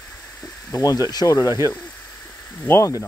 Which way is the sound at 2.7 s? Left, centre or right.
Left.